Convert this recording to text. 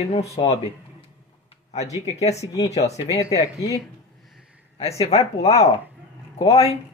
Ele não sobe. A dica aqui é a seguinte, ó. Você vem até aqui, aí você vai pular, ó. Corre.